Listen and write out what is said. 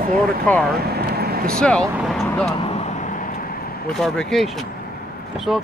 Florida car to sell once we're done with our vacation. So.